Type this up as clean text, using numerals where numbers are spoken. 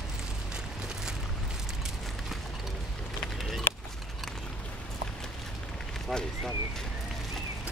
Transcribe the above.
Sali, sali.